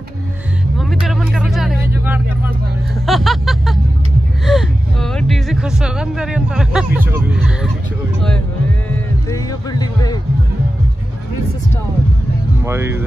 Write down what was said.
Mummy तेरा मन कर रहा जाने में जुगाड़ करवाना। और डीसी खुश होगा अंदर ही अंदर। पीछे का व्यू, पीछे का व्यू। ओए होए, तो ये बिल्डिंग में प्रिंसेस टावर। भाई।